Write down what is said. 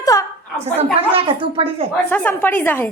તો. સસમ પડી જાય કે તું પડી જાય? સસમ પડી જાહે.